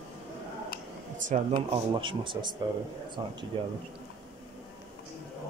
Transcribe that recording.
İçəridən ağlaşma səsləri sanki gəlir.